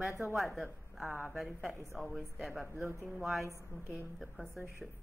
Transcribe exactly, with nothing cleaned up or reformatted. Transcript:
Matter what, the uh, belly fat is always there, but bloating wise, okay, the person should.